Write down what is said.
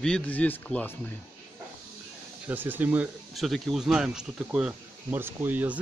Вид здесь классный. Сейчас, если мы все-таки узнаем, что такое морской язык.